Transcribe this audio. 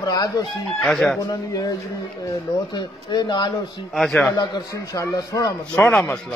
مراج ہوسی۔ اچھا۔ ایک انہاں دی اے جڑی لوتھ ہے، اے نال ہوسی۔ اچھا۔ اللہ کرسی انشاءاللہ سوہنا مطلب۔ سوہنا مسئلہ۔